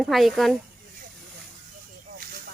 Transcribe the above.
ไผ่ก่อน